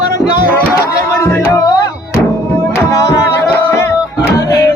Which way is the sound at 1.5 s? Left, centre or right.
Left.